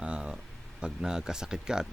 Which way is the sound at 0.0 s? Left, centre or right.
Centre.